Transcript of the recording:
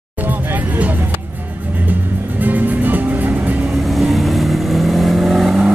(no speech)